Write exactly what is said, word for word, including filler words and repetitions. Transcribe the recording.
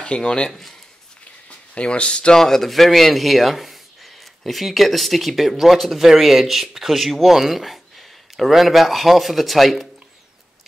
On it, and you want to start at the very end here, and if you get the sticky bit right at the very edge, because you want around about half of the tape.